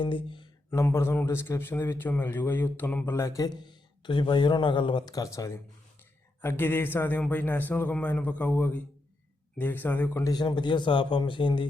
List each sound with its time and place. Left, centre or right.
0.0 s speech: left
0.7 s a man's voice: left
3.2 s a man's voice: left
3.4 s speech: left
5.0 s speech: left
6.4 s a man's voice: left
10.2 s speech: left